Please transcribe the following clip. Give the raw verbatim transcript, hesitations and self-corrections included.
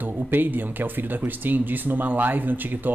O Padian, que é o filho da Christine, disse numa live no TikTok.